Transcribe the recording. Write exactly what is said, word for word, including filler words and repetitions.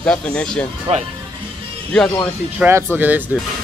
Definition. Right. You guys wanna see traps? Look at this dude.